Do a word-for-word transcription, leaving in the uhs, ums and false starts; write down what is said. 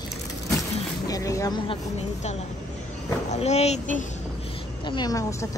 Ya le llevamos la comidita a la a Lady. También me gusta.